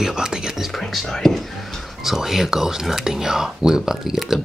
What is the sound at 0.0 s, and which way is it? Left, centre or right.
Whispering, centre.